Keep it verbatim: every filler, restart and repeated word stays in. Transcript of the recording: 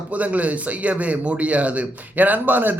அற்புதங்களை செய்யவே முடியாது. என் அன்பான.